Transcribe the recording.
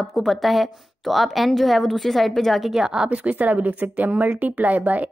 आपको पता है, तो आप n जो है वो दूसरी साइड पे जाके क्या आप इसको इस तरह भी लिख सकते हैं, मल्टीप्लाई बाय।